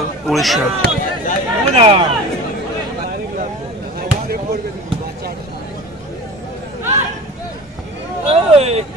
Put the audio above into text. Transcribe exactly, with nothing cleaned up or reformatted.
Orissa.